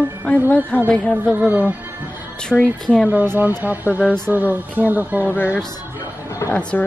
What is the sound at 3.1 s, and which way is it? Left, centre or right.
Speech, right.